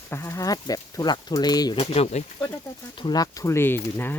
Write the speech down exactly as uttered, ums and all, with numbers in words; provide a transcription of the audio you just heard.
ปาดแบบทุลักทุเลอยู่นะพี่น้องเอ้ย ทุลักทุเลอยู่นะ